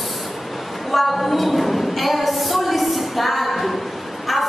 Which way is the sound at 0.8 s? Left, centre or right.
Centre.